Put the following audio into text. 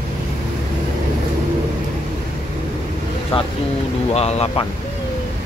128.